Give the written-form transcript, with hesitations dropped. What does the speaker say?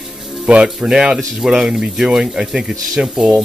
But for now, this is what I'm going to be doing. I think it's simple.